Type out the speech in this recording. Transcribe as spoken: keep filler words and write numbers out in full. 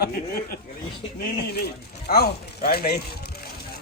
นี่นี่นี่ เอ้าไปไหน